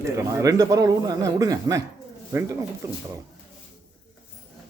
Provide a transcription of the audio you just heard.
ரெண்டு பரவாயில்ல, விடுங்க அண்ணா, விடுங்க அண்ணே, ரெண்டுமே கொடுத்துருங்க, பரவாயில்ல.